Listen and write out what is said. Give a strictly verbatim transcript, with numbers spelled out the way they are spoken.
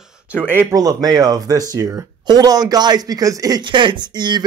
to April of May of this year. Hold on, guys, because it gets even